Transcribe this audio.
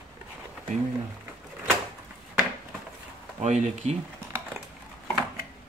Bem melhor. Olha ele aqui.